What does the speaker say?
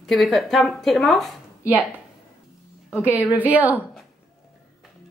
Can we take them off? Yep. Okay, reveal.